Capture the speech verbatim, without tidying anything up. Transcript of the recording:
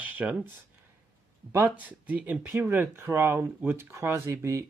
But the imperial crown would quasi be.